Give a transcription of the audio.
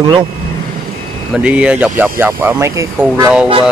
Luôn. Mình đi dọc dọc dọc ở mấy cái khu lô.